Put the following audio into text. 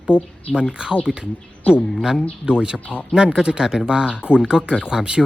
ปุ๊บมันเข้าไปถึงกลุ่มนั้นโดยเฉพาะ นั่นก็จะกลายเป็นว่าคุณก็เกิดความเชี่ยว